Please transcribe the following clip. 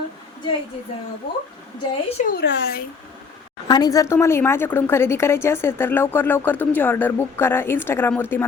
जय जिजाऊ, जय शिवराय. आणि जर तुम्हाला ही माझ्याकडून खरेदी करायची असेल तर लवकर लवकर तुमची ऑर्डर बुक करा. इंस्टाग्रामवरती.